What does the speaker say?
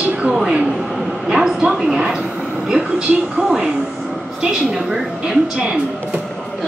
Koen. Now stopping at Ryokuchi Koen, station number M10. The